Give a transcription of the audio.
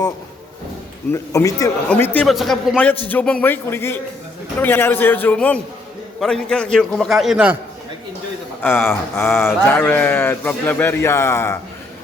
Umitim at saka pumayat si Jomong, may kuligi. Ano nangyari sa'yo, Jomong? Parang hindi ka kumakain ah. Nag-enjoy sa Jared from Claveria.